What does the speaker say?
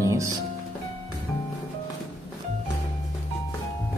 Ніс.